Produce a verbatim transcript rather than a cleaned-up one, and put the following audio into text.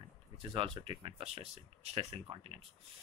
which is also treatment for stress, stress incontinence.